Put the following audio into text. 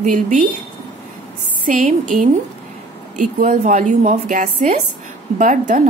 Will be same in equal volume of gases, but the